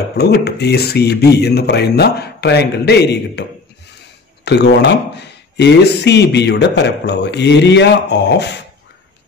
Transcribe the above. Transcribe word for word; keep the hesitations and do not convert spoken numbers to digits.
പരപ്പളവ് കിട്ടും. A C B എന്ന് പറയുന്ന ട്രയാങ്കിളുടെ ഏരിയ കിട്ടും. ത്രികോണം എ സി ബിയുടെ പരപ്പളവ്, ഏരിയ ഓഫ്.